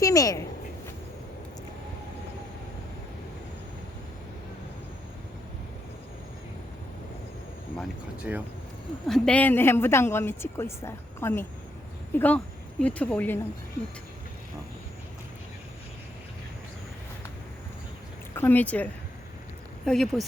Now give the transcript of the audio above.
Female. 많이 컸지요? 네네, 무당거미 찍고 있어요. 거미. 이거 유튜브 올리는 거야. 유튜브. 거미줄. 여기 보세요.